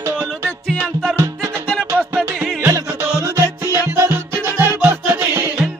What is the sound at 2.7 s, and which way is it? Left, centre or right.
Music, right.